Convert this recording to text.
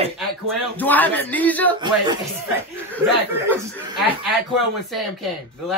At Quail. Do I have amnesia? Wait. Exactly. At Quail when Sam came. The last.